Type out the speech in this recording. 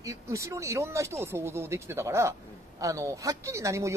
後ろにいろんな人を想像できてたから、はっきり何も言